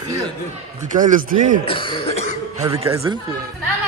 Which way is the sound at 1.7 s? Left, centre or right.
Centre.